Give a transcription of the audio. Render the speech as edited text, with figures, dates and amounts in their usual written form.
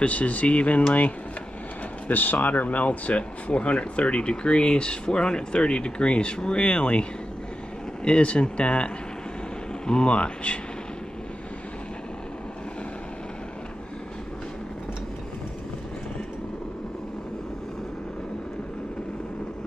Surfaces evenly. The solder melts at 430 degrees. 430 degrees really isn't that much.